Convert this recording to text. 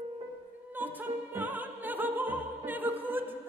Not a man ever born, never could.